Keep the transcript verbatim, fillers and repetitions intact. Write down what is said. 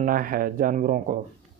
है जानवरों को।